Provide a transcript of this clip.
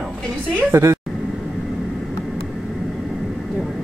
Can you see it? It is.